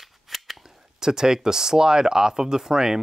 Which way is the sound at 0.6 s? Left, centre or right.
Centre.